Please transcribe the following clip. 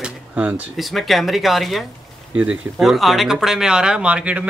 हाँ जी, इसमें कैमरिक आ रही है, ये देखिए और आड़े कपड़े में आ रहा है। मार्केट में।